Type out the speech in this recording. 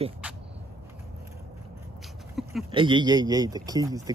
Hey, hey, hey, hey, the keys, the